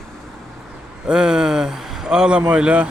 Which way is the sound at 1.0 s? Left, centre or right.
Centre.